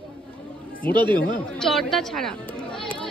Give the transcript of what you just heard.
মোটা দিও। হ্যাঁ, চর্দা ছাড়া।